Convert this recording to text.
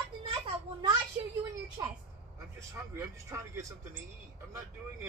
The knife, I will not shoot you in your chest. I'm just hungry. I'm just trying to get something to eat. I'm not doing